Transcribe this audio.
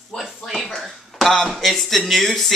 What flavor? It's the new